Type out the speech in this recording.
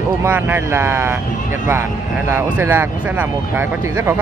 Oman hay là Nhật Bản hay là Australia cũng sẽ là một cái quá trình rất khó khăn.